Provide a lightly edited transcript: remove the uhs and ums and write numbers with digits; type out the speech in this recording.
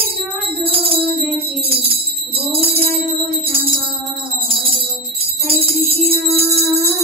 নদ দেখে গৌরার সম্পদ। হরে কৃষ্ণ।